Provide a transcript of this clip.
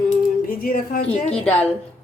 ভিজিয়ে রাখা হয়েছে। কি ডাল?